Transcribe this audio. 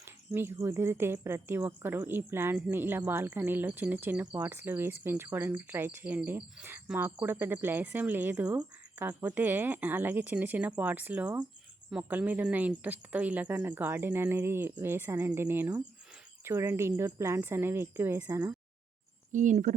మీకు కుదిరితే ప్రతి ఒక్కరూ ఈ ప్లాంట్ని ఇలా బాల్కనీలో చిన్న చిన్న పాట్స్లో వేసి పెంచుకోవడానికి ట్రై చేయండి. మాకు కూడా పెద్ద ప్లేస్ ఏం లేదు, కాకపోతే అలాగే చిన్న చిన్న పాట్స్లో మొక్కల మీద ఉన్న ఇంట్రెస్ట్తో ఇలాగ నా గార్డెన్ అనేది వేసానండి నేను. చూడండి, ఇండోర్ ప్లాంట్స్ అనేవి ఎక్కువ వేసాను. ఈ ఇన్ఫర్మేషన్.